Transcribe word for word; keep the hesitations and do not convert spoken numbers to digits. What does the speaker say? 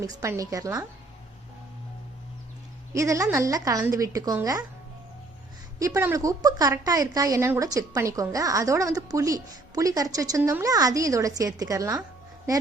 Mix பண்ணிக்கிறலாம். இதெல்லாம் நல்லா கலந்து விட்டுக்கோங்க. இப்போ நம்மளுக்கு உப்பு கரெக்டாக இருக்கா என்னன்னு கூட செக் பண்ணிக்கோங்க. அதோட வந்து புளி புளி கரைச்சி வச்சுருந்தோம்ல, அதையும் இதோட சேர்த்துக்கலாம்.